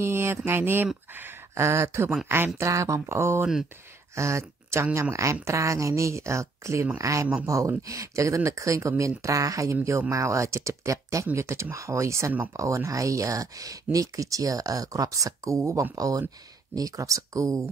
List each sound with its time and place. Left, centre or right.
0.0 s a sound: right
0.5 s speech: right
2.7 s speech: right
15.9 s speech: right